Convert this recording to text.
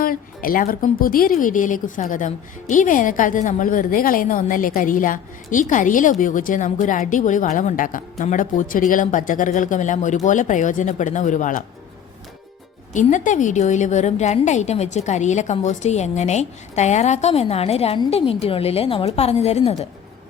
എല്ലാവർക്കും പുതിയൊരു വീഡിയോയിലേക്ക് സ്വാഗതം. ഈ വേനൽക്കാലത്ത് നമ്മൾ വെറുതെ കളയുന്ന ഒന്നല്ലേ കരിയില. ഈ കരിയില ഉപയോഗിച്ച് നമുക്കൊരു അടിപൊളി വളമുണ്ടാക്കാം. നമ്മുടെ പൂച്ചെടികളും പച്ചക്കറികൾക്കുമെല്ലാം ഒരുപോലെ പ്രയോജനപ്പെടുന്ന ഒരു വളം. ഇന്നത്തെ വീഡിയോയിൽ വെറും 2 ഐറ്റം വെച്ച് കരിയില കമ്പോസ്റ്റ് എങ്ങനെ തയ്യാറാക്കാമെന്നാണ് 2 മിനിറ്റിനുള്ളിൽ നമ്മൾ പറഞ്ഞു തരുന്നത്.